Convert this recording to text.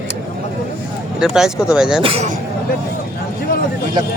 এটার প্রাইস কত ভাইজান?